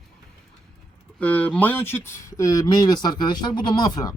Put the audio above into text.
Mayoçit meyvesi arkadaşlar. Bu da mafra.